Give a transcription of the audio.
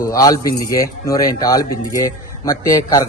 ಹಾಲ್ ಬಿಂದಿಗೆ, 108 ಹಾಲ್ ಬಿಂದಿಗೆ, ಮತ್ತೆ.